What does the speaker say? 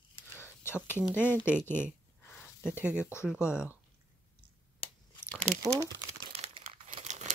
적힌데 4개. 근데 되게 굵어요. 그리고